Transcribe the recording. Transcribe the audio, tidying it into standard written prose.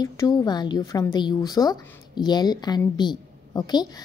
Two value from the user, L and B. Okay.